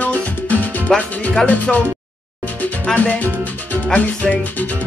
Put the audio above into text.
Nose, blast the calypso, and then I me sing.